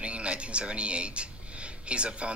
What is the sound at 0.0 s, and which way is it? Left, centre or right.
Speech, right.